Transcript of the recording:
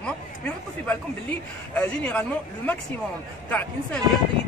Mais حطوا في بالكم باللي généralement le maximum تاع الإنسان اللي يقدر.